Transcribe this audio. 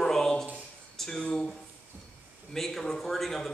World to make a recording of the